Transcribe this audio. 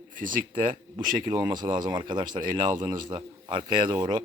Fizik de bu şekil olması lazım arkadaşlar, ele aldığınızda arkaya doğru.